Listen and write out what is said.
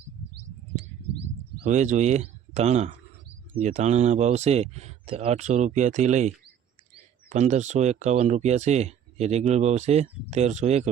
હવે જોઈએ ધાણા. જે ધાણાના ભાવ છે તે 800 રૂપિયાથી લઈ 1551 રૂપિયા છે. જે રેગ્યુલર ભાવ છે 1301.